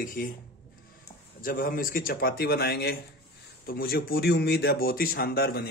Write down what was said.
देखिए जब हम इसकी चपाती बनाएंगे तो मुझे पूरी उम्मीद है बहुत ही शानदार बनेगी।